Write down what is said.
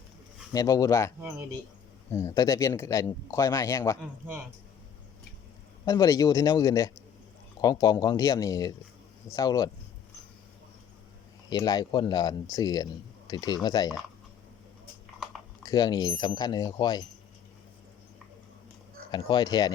แม่นบ่วุฒิว่า แฮงอีหลี ตั้งแต่เปลี่ยนอันคอยล์มาแฮงบ่ แฮง มันบ่ได้อยู่ที่แนวอื่นเด้ ของปลอมของเทียมนี่เซาโลด เห็นหลายคนแล้วอันซื้ออันถูกๆ มาใส่น่ะ เครื่องนี่สำคัญคือคอยล์ คันคอยล์แท้